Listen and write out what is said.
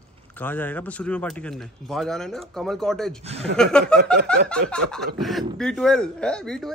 कहाँ जाएगा मसूरी में पार्टी करने? वहाँ जाना है ना, कमल कॉटेज। B12 है, B12।